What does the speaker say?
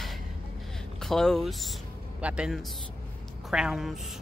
Clothes, weapons, crowns.